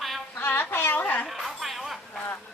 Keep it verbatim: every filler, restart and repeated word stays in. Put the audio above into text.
À, phao hả?